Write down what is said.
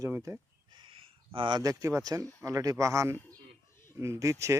জমিতে। দেখতে পাচ্ছেন অলরেডি বাহান দিচ্ছে।